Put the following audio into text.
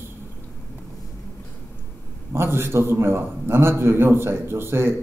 まず一つ目は74歳女性。